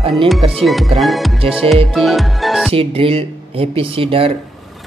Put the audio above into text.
अन्य कृषि उपकरण जैसे कि seed drill, happy seeder.